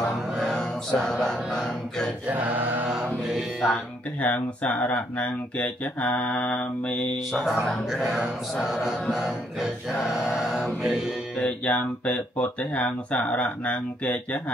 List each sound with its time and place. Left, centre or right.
0.5 s music: centre
2.2 s choir: right
2.9 s music: centre
3.7 s speech: left
7.4 s speech: centre
11.4 s speech: left